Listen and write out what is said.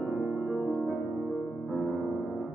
(no speech)